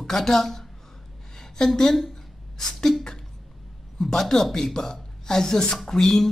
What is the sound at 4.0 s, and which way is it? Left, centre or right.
A woman's voice, centre.